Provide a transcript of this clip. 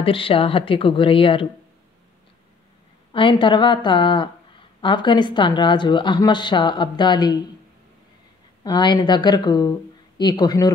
నాదిర్ షా హత్యకు గురయ్యారు. ఆయన తర్వాత ఆఫ్ఘనిస్తాన్ రాజు అహ్మద్ షా అబ్దాలీ ఆయన దగ్గరకు ఈ కోహినూర్.